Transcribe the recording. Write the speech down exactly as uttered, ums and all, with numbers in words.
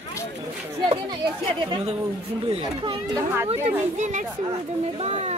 तो मिलते हैं नेक्स्ट वीडियो में, बाय।